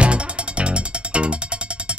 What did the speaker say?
(no speech)